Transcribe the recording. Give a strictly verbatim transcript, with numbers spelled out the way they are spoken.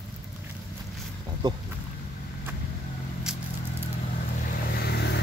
Jatuh.